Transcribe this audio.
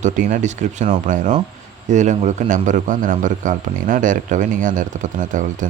தொட்டிங்கன்னா description open ஆயிரும். இதில் உங்களுக்கு நம்பர் இருக்கும். அந்த நம்பருக்கு கால் பண்ணிங்கன்னா டேரெக்டாகவே நீங்கள் அந்த இடத்த பற்றின தகவல்.